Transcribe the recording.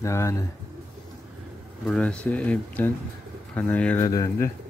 Yani burası hepten panayıra döndü.